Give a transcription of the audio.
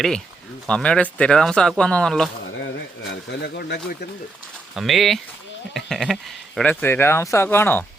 എടി, മമ്മിയുടെ സ്ഥിരതാമസം ആക്കുവാന്ന് തോന്നണല്ലോ. അതെ അതെ, ആൾക്കാരൊക്കെ ഉണ്ടാക്കി വെച്ചിട്ടുണ്ട്. അമ്മേ, ഇവിടെ സ്ഥിരതാമസം ആക്കുവാണോ?